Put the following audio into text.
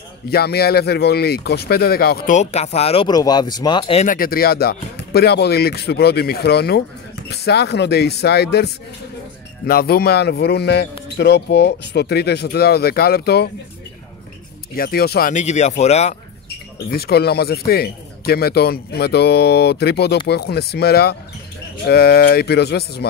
Για μια ελεύθερη βολή. 25-18, καθαρό προβάδισμα, 1 και 30 πριν από τη λήξη του πρώτου ημιχρόνου. Ψάχνονται οι Siders να δούμε αν βρούνε τρόπο στο τρίτο ή στο τέταρτο δεκάλεπτο, γιατί όσο ανοίγει η διαφορά, δύσκολο να μαζευτεί. Και με το τρίποντο που έχουν σήμερα οι πυροσβέστες μας.